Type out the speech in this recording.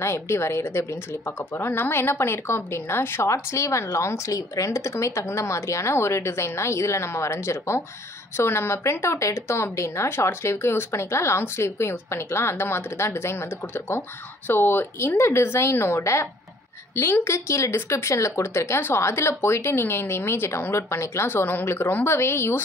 எப்படி வரைகிறது அப்படின்னு சொல்லி பார்க்க போகிறோம். நம்ம என்ன பண்ணியிருக்கோம் அப்படின்னா short sleeve and long sleeve ரெண்டுத்துக்குமே தகுந்த மாதிரியான ஒரு டிசைன் தான் இதில் நம்ம வரைஞ்சிருக்கோம். ஸோ நம்ம பிரிண்ட் அவுட் எடுத்தோம் அப்படின்னா ஷார்ட் ஸ்லீவுக்கும் யூஸ் பண்ணிக்கலாம், லாங் ஸ்லீவுக்கும் யூஸ் பண்ணிக்கலாம். அந்த மாதிரி தான் டிசைன் வந்து கொடுத்துருக்கோம். ஸோ இந்த டிசைனோட லிங்க்கு கீழே டிஸ்கிரிப்ஷனில் கொடுத்துருக்கேன். ஸோ அதில் போயிட்டு நீங்கள் இந்த இமேஜை டவுன்லோட் பண்ணிக்கலாம். ஸோ உங்களுக்கு ரொம்பவே யூஸ்.